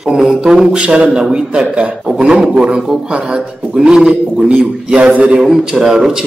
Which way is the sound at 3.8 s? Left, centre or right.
Centre.